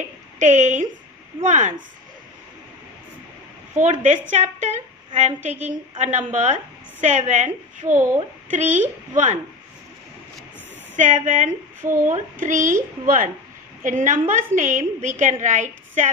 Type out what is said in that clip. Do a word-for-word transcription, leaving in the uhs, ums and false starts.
Tens, ones. For this chapter, I am taking a number seven four three one. seven four three one. In numbers name, we can write seven.